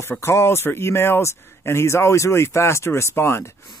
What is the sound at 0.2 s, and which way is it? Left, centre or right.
Speech, left.